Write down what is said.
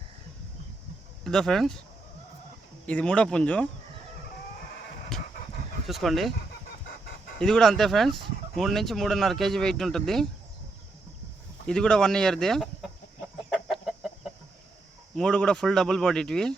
ఇదో ఫ్రెండ్స్, ఇది మూడో పుంజు చూసుకోండి. ఇది కూడా అంతే ఫ్రెండ్స్, 3 నుంచి 3.5 కేజీ వెయిట్ ఉంటుంది. ఇది కూడా 1 ఇయర్దే. మూడు కూడా ఫుల్ డబుల్ బాడీటివి.